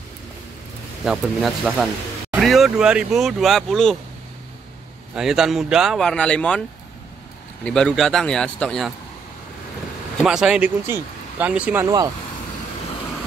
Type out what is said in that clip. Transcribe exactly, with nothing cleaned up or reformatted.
Yang berminat silahkan. Brio dua ribu dua puluh. Nah, ini tahun muda, warna lemon. Ini baru datang ya stoknya. Cuma saya yang dikunci, transmisi manual.